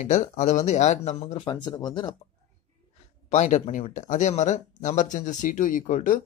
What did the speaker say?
அதை வந்து ஆட் நம்புங்கிற ஃபங்க்ஷனுக்கு வந்து நான் பாயிண்ட் அவுட் பண்ணி விட்டேன். அதே மாதிரி number change C2 equal to.